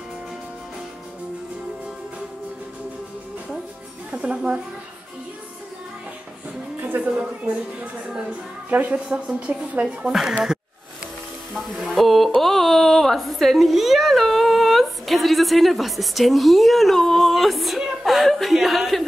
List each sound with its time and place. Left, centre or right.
4.1 s a woman's voice: right
7.2 s speech: right
8.6 s speech: right
11.5 s music: centre